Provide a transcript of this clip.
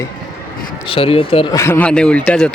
শরীয়তর মানে উল্টা।